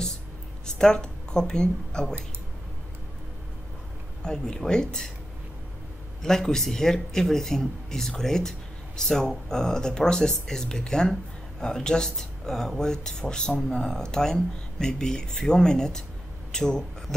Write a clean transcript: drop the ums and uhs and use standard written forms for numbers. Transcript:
Start copying away. I will wait. Like we see here, everything is great. So the process is begun. Just wait for some time, maybe few minutes to.